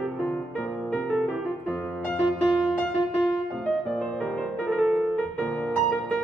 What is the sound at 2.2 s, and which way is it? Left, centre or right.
Music, centre.